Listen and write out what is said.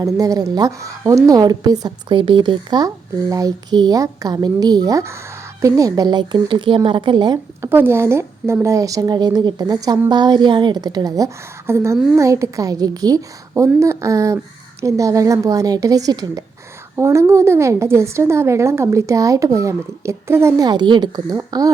കാണുന്നവരെല്ലാം ഒന്ന് ഓടിപ്പോയി സബ്സ്ക്രൈബ് ചെയ്തേക്കുക, ലൈക്ക് ചെയ്യുക, കമൻറ്റ് ചെയ്യുക, പിന്നെ bell icon click ചെയ്യാൻ മറക്കല്ലേ. അപ്പോൾ ഞാൻ നമ്മുടെ റേഷൻ കടയിൽ നിന്ന് കിട്ടുന്ന ചമ്പാവരിയാണ് എടുത്തിട്ടുള്ളത്. അത് നന്നായിട്ട് കഴുകി ഒന്ന് വെള്ളം പോകാനായിട്ട് വെച്ചിട്ടുണ്ട്. ഉണങ്ങുമൊന്നും വേണ്ട, ജസ്റ്റ് ഒന്ന് ആ വെള്ളം കംപ്ലീറ്റ് ആയിട്ട് പോയാൽ മതി. എത്ര തന്നെ അരി എടുക്കുന്നോ ആ